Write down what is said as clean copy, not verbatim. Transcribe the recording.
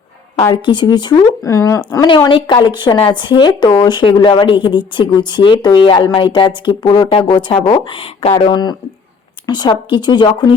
আর কিছু কিছু মানে অনেক কালেকশান আছে, তো সেগুলো আবার রেখে দিচ্ছি গুছিয়ে। তো এই আলমারিটা আজকে পুরোটা গোছাবো, কারণ সব কিছু যখনই।